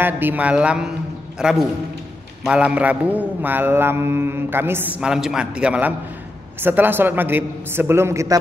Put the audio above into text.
Di malam Rabu. Malam Rabu, malam Kamis, malam Jumat, 3 malam. Setelah sholat maghrib, sebelum kita